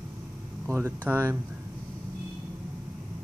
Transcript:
All the time.